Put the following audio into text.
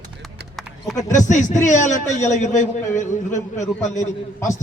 ఒక డ్రెస్ ఇస్త్రీ చేయాలంటే ఇలా 20-30 రూపాయలు లేని పరిస్థితి.